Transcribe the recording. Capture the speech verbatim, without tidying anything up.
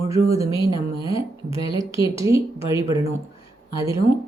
முழுவதுமே நம்ம விளக்கேற்றி வழிபடணும். அதிலும்.